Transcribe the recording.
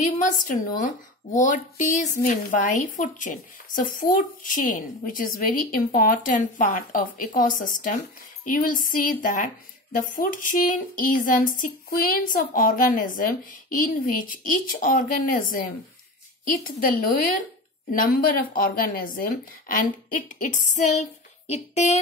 We must know what is meant by food chain. So food chain, which is very important part of ecosystem, you will see that the food chain is a sequence of organism in which each organism eat the lower number of organism and it itself eaten.